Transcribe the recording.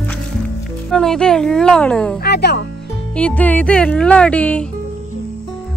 ഇത് എള്ളാണ്. ഇത് എള്ളാടി.